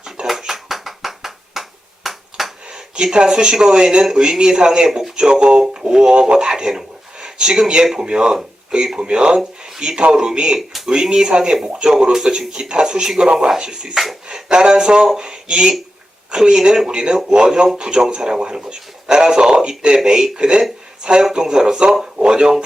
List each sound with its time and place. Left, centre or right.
0.3 s a sound: centre
2.0 s finger snapping: centre
2.7 s speech: right
6.3 s a sound: centre
7.9 s speech: centre
10.7 s a sound: centre
10.9 s speech: centre
12.5 s speech: right
13.9 s speech: centre
14.3 s speech: centre